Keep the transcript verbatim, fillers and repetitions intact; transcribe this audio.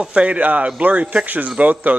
Fade, uh, blurry pictures of both those.